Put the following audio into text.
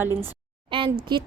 Valenzuela. And kita